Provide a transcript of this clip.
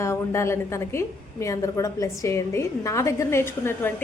ఉండాలని తనకి మీ అందరు కూడా బ్లెస్ చేయండి. నా దగ్గర నేర్చుకున్నటువంటి.